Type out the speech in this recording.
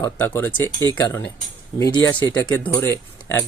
হত্যা করেছে এই কারণে। মিডিয়া সেটাকে ধরে।